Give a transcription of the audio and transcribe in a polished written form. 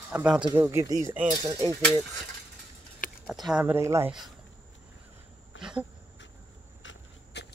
I'm about to go give these ants and aphids a time of their life.